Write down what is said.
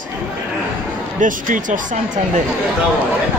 The streets of Santander.